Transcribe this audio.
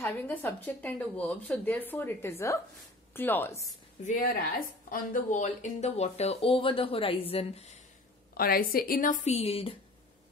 Having a subject and a verb, so therefore it is a clause. Whereas on the wall, in the water, over the horizon, or I say in a field,